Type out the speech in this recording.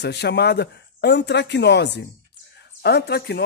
Chamada antracnose. A antracnose